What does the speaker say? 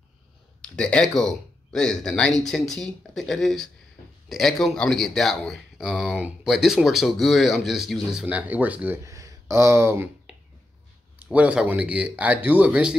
The Echo, what is it, the 9010T? I think that is. The Echo, I'm gonna get that one. But this one works so good, I'm just using this for now. It works good. What else I want to get? I do eventually.